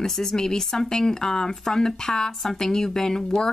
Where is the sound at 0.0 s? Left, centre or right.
Centre.